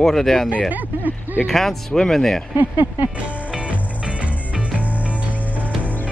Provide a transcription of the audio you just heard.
Water down there. You can't swim in there.